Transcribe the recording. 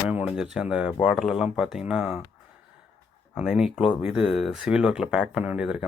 முடிஞ்சிருச்சு. அந்த பார்டர்லலாம் பார்த்தீங்கன்னா அந்த இனி இது சிவில் ஒர்க்கில் பேக் பண்ண வேண்டியது இருக்குது.